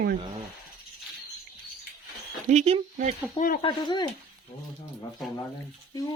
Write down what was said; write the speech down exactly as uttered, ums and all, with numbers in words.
હા. ઈ કેમ? નાઈટનો પોરો કાઢો તો ને. રસો લાગે ને.